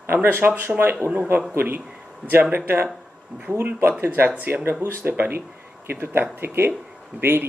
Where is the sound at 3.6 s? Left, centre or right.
Right.